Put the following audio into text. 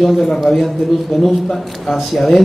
De la radiante luz venusta hacia adentro.